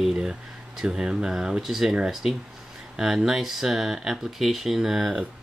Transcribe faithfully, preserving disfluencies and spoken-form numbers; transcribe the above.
To, to him, uh, which is interesting. Uh, nice uh, application uh, of